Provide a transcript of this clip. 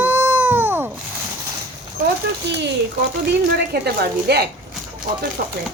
কত কি, কতদিন ধরে খেতে পারবি দেখ, কত চকলেট।